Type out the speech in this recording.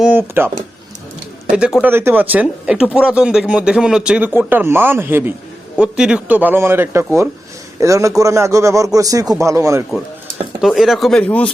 খুব টাফ। এই যে কোরটা দেখতে পাচ্ছেন, একটু পুরাতন দেখে মনে হচ্ছে, কিন্তু কোরটার মান হেভি, অতিরিক্ত ভালো মানের একটা কোর। এ ধরনের কোর আমি আগেও ব্যবহার করেছি, খুব ভালো মানের কোর। তো এরকমের হিউজ।